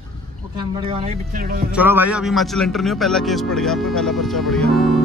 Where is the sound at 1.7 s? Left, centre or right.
Centre.